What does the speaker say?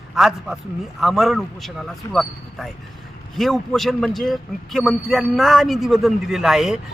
आजपासून मी आमरण उपोषणाला सुरुवात करत आहे. हे उपोषण म्हणजे मुख्यमंत्र्यांना आम्ही निवेदन दिलेलं आहे.